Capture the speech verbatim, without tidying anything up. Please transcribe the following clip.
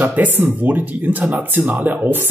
Stattdessen wurde die internationale Aufsicht